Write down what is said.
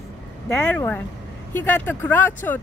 That one. He got the Groucho.